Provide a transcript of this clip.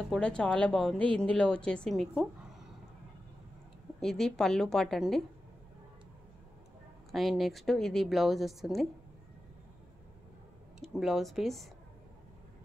కూడా చాలా బాగుంది. ఇందులో వచ్చేసి మీకు ఇది పళ్ళు పాట అండి. అండ్ నెక్స్ట్ ఇది బ్లౌజ్ వస్తుంది, బ్లౌజ్ పీస్.